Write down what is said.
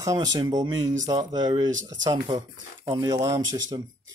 Hammer symbol means that there is a tamper on the alarm system.